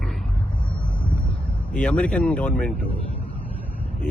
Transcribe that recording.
ఈ American government.